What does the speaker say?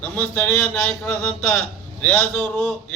ನಮ್ಮ ಸ್ಥಳೀಯ ನಾಯಕರಾದಂಥ ರಿಯಾಜ್ ಅವರು.